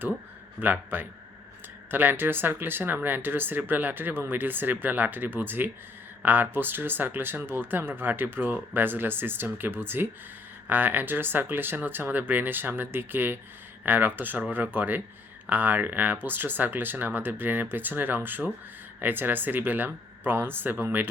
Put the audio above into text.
Blood পাই। তাহলে anterior circulation আমরা anterior cerebral artery এবং middle cerebral artery বুঝি, আর পোস্টেরিয়র সার্কুলেশন বলতে আমরা ভার্টিব্রো ব্যাসিলার সিস্টেমকে বুঝি। অ্যান্টেরিয়র সার্কুলেশন হচ্ছে আমাদের ব্রেনের সামনের দিকে রক্ত সরবরাহ করে, আর পোস্টেরিয়র সার্কুলেশন আমাদের ব্রেনের পেছনের অংশ, এছাড়া সেরিবেলাম, পন্স এবং।